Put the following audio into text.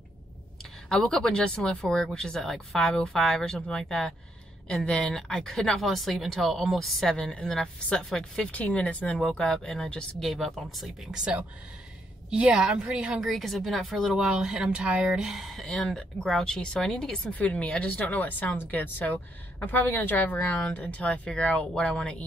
I woke up when Justin left for work, which is at like 5:05 or something like that. And then I could not fall asleep until almost 7. And then I slept for like 15 minutes and then woke up and I just gave up on sleeping. So yeah, I'm pretty hungry because I've been up for a little while and I'm tired and grouchy. So I need to get some food in me. I just don't know what sounds good. So I'm probably going to drive around until I figure out what I want to eat.